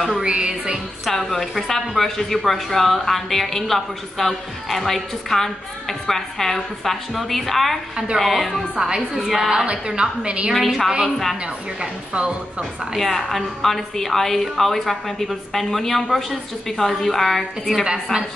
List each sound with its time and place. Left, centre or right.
0.1 s music: right
1.0 s a woman's voice: centre
8.7 s a woman's voice: centre
9.7 s a woman's voice: right
10.5 s a woman's voice: centre
12.1 s a woman's voice: right
12.9 s a woman's voice: centre